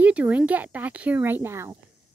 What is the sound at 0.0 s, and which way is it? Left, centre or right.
Speech, centre.